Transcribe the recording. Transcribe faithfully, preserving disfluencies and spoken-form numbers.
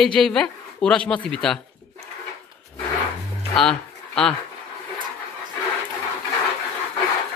Ve uğraşması bir ta. Ah ah.